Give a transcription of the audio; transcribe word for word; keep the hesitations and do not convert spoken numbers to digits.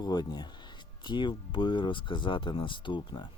Сьогодні хотів би розказати наступне.